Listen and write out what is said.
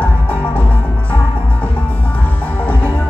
Even